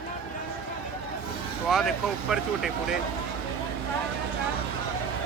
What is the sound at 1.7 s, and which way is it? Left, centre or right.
Speech, centre.